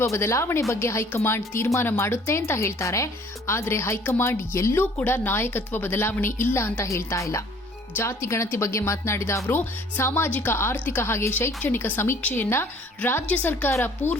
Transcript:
ಬದಲಾವಣೆ ಬಗ್ಗೆ ಹೈಕಮಾಂಡ್ ತೀರ್ಮಾನ ಮಾಡುತ್ತೆ ಅಂತ ಹೇಳ್ತಾರೆ. ಆದರೆ ಹೈಕಮಾಂಡ್ ಎಲ್ಲೂ ಕೂಡ ನಾಯಕತ್ವ ಬದಲಾವಣೆ ಇಲ್ಲ ಅಂತ ಹೇಳ್ತಾ ಇಲ್ಲ. ಜಾತಿ ಗಣತಿ ಬಗ್ಗೆ ಮಾತನಾಡಿದ ಅವರು, ಸಾಮಾಜಿಕ, ಆರ್ಥಿಕ ಹಾಗೆ ಶೈಕ್ಷಣಿಕ ಸಮೀಕ್ಷೆಯನ್ನ ರಾಜ್ಯ ಸರ್ಕಾರ ಪೂರ್ವ.